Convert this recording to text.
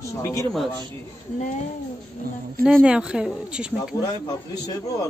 Бигиримаш? Не, не, охе чиш мекунам.